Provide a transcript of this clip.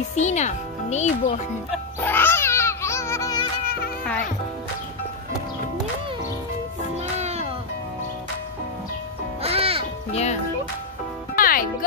Sina, neighbor. Hi. Yes. Yeah. 5, go.